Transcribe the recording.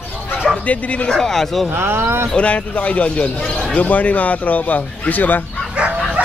Hindi, deliver ko sa aso. Ah. Unahin natin ito kay John John. Good morning mga tropa. Busy ka ba?